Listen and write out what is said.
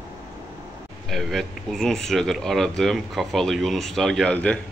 Evet, uzun süredir aradığım kafalı yunuslar geldi.